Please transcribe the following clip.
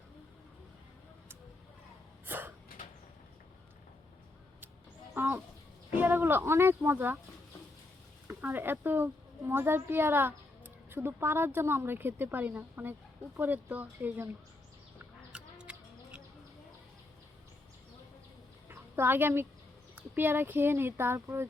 পেয়ারাগুলো অনেক মজা, আর এত মজার পেয়ারা শুধু পাড়ার জন্য আমরা খেতে পারি না, অনেক উপরে তো সেই জন্য। তো আগে আমি পেয়ারা খেয়ে নিই, তারপরে।